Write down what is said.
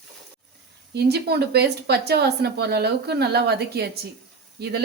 இஞ்சி பூண்டு பேஸ்ட் பச்சை வாசனை போகிற அளவுக்கு நல்லா வதக்கியாச்சு. இதில்